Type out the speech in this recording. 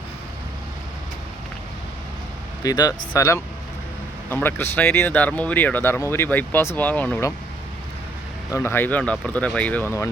അപ്പോൾ ഇത് സ്ഥലം നമ്മുടെ കൃഷ്ണഗിരി ധർമ്മപുരി കേട്ടോ. ധർമ്മപുരി ബൈപ്പാസ് ഭാഗമാണ് ഇവിടെ. അതുകൊണ്ട് ഹൈവേ ഉണ്ട്, അപ്പുറത്തൂടെ ഹൈവേ വന്നു.